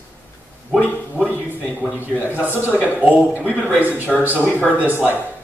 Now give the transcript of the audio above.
What do you think when you hear that? Because that's such like an old, and we've been raised in church, so we've heard this like